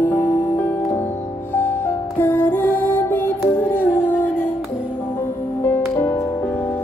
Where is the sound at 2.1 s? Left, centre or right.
Left.